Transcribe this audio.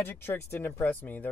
Magic tricks didn't impress me.